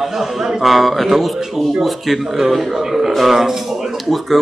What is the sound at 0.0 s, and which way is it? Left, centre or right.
Speech, centre.